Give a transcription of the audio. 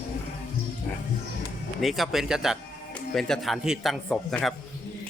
นี่ก็เป็นจะจัดเป็นสถานที่ตั้งศพนะครับ